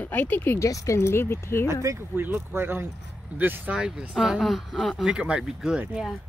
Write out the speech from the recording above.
I think you just can leave it here. I think if we look right on this side of the sun, I think it might be good. Yeah.